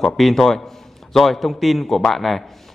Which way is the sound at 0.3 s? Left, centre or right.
Centre.